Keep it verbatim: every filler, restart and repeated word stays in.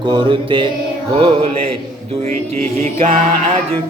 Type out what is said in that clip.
করতে হলে দুইটি কাজ।